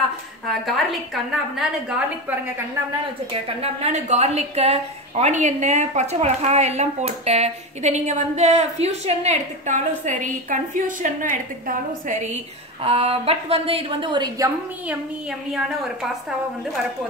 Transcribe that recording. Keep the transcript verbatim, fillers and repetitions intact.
Garlic கண்ணா அப்படின்னான்னு garlic பாருங்க, கண்ணா அப்படின்னான்னு வச்சிருக்கேன். கண்ணா அப்படின்னான்னு garlic, ஆனியன்னு, பச்சை மிளகா எல்லாம் போட்டு இதை நீங்கள் வந்து ஃபியூஷன்னு எடுத்துக்கிட்டாலும் சரி, கன்ஃபியூஷன்னு எடுத்துக்கிட்டாலும் சரி, பட் வந்து இது வந்து ஒரு எம்மி எம்மி எம்மியான ஒரு பாஸ்தாவாக வந்து வரப்போகுது.